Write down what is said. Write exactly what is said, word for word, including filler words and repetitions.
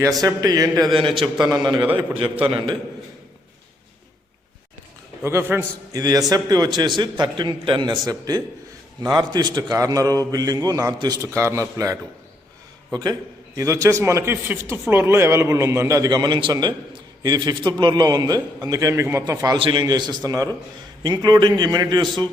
SFT ఏంటి అదే నేను చెప్తానన్నాను కదా, ఇప్పుడు చెప్తానండి. ఓకే ఫ్రెండ్స్, ఇది ఎస్ఎఫ్టీ వచ్చేసి thirteen ten S F T, north east corner building, north east corner flat. Okay, ఇది వచ్చేసి మనకి ఫిఫ్త్ ఫ్లోర్లో అవైలబుల్ ఉందండి. అది గమనించండి, ఇది ఫిఫ్త్ ఫ్లోర్లో ఉంది. అందుకే మీకు మొత్తం ఫాల్ సీలింగ్ చేసిస్తున్నారు, ఇంక్లూడింగ్ ఇమ్యూనిటీస్.